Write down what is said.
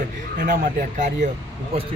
એના માટે આ કાર્ય ઉપસ્થિત.